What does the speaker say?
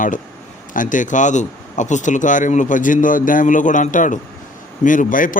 అంతేకాదు, అపొస్తలుల కార్యములు 18వ అధ్యాయంలో కూడా అంటాడు, మీరు భయప.